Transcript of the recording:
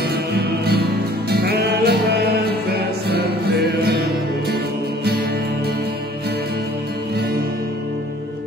Alabanzas al Creador.